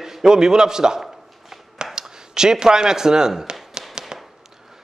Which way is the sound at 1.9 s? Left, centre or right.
Centre.